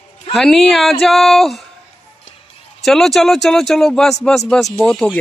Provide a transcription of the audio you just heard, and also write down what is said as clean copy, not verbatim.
हनी आ जाओ, चलो चलो चलो चलो, बस बस बस, बहुत हो गया।